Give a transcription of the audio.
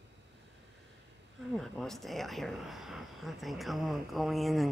I'm not going to stay out here. I think I'm going to go in and